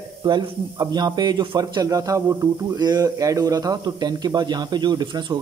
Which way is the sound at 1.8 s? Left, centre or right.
Right.